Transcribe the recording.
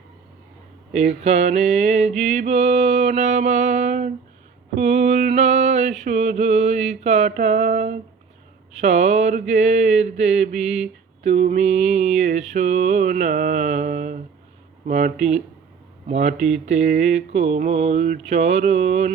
এখানে জীবন আমার ফুল নয় শুধুই কাঁটা, স্বর্গের দেবী তুমি এসো না। মাটিতে কোমল চরণ।